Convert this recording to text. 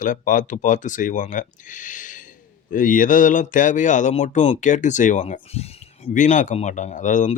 பார்த்து பார்த்து செய்வாங்க. எதெல்லாம் தேவையோ அதை மட்டும் கேட்டு செய்வாங்க, வீணாக்க மாட்டாங்க. அதாவது வந்து.